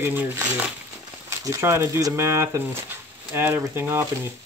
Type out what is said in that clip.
And you're trying to do the math and add everything up, and you